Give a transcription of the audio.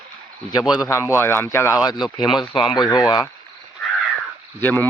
जबरदस्त आंबो आहे. आमच्या गावातलो फेमस आंबो हो हा. जे मुंबई.